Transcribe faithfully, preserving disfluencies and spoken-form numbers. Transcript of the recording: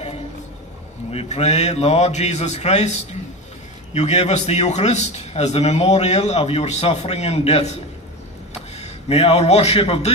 We pray, Lord Jesus Christ, you gave us the Eucharist as the memorial of your suffering and death. May our worship of this